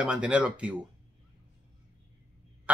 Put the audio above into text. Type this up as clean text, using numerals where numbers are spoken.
De mantenerlo activo.